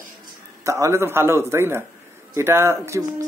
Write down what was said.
তাহলে তো ভালো হতো, তাই না? এটা কিছু।